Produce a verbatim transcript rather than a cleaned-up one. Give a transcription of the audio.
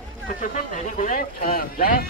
그쪽 손 내리고요. 좌.